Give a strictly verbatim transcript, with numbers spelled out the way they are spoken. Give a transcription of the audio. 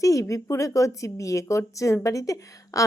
বিপুরে করছি, বিয়ে করছে বাড়িতে।